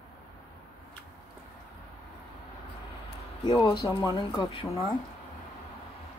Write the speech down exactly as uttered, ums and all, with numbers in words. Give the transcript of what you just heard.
Eu o să mănânc căpșuna.